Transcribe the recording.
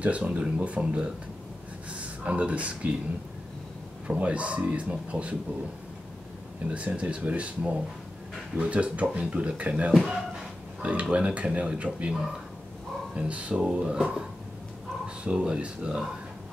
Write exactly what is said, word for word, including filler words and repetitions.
Just want to remove from the under the skin. From what I see, it's not possible. In the sense that it's very small. It will just drop into the canal, the inguinal canal will drop in, and so uh, so uh, it's uh,